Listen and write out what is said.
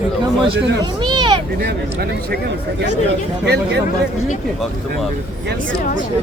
Ekrem Başkanım. Beni bir çeker misin? Gel gel gel. Baktım abi.